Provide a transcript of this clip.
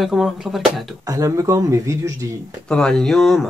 عليكم ورحمة الله وبركاته، أهلا بكم بفيديو جديد. طبعا اليوم.